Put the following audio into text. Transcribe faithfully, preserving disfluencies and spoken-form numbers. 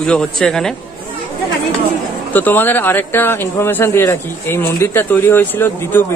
পুজো হচ্ছে এখানে। তো তোমাদের আরেকটা ইনফরমেশন দিয়ে রাখি, এই মন্দিরটা তৈরি হয়েছিল দ্বিতীয়।